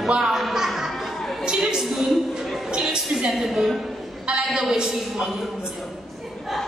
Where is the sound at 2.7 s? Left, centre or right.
Centre.